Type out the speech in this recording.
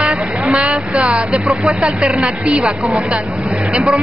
más de propuesta alternativa como tal. En